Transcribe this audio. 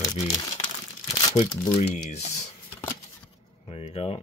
Gonna be a quick breeze. There you go.